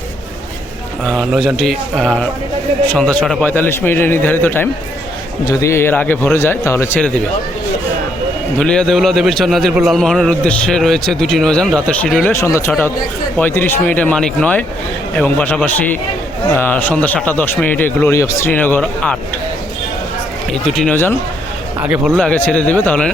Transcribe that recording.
নৌযানটি সন্ধ্যা 6টা 45 মিনিটে নির্ধারিত টাইম, যদি এর আগে ভরে যায় তাহলে ছেড়ে দেবে। ধুলিয়া দেউলা দেবীরচর নাজিরপুর লালমোহনের উদ্দেশ্যে রয়েছে দুটি নৌযান রাতের শিডিউলে। সন্ধ্যা 6টা 35 মিনিটে মানিক 9 এবং পাশাপাশি সন্ধ্যা 7টা 10 মিনিটে গ্লোরি অফ শ্রীনগর 8। এই দুটি নৌযান আগে ভরলে আগে ছেড়ে দেবে, তাহলে।